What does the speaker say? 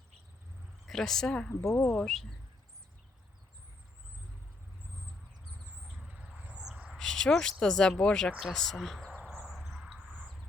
Краса, Боже. Що ж то за Божа краса?